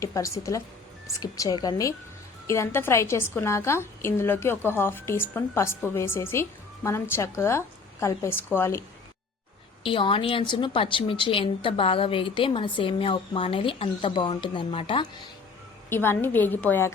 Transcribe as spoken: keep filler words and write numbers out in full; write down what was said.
పరిస్థితుల్లో స్కిప్ చేయకండి. ఇదంతా ఫ్రై చేసుకున్నాక ఇందులోకి ఒక half tea spoon పసుపు వేసేసి మనం చక్కగా కలిపేసుకోవాలి. ఈ ఆనియన్స్ను పచ్చిమిర్చి ఎంత బాగా వేగితే మన సేమియా ఉప్మా అనేది అంత బాగుంటుంది అనమాట. ఇవన్నీ వేగిపోయాక.